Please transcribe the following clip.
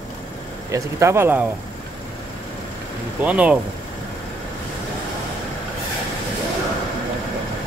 Essa aqui tava lá, ó. Ficou uma nova.